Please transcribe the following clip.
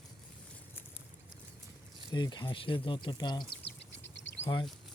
এই ঘাসে যতটা হয়।